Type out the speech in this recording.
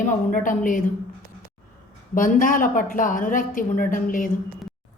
ఉండటం లేదు. బంధాల పట్ల అనురక్తి ఉండటం లేదు.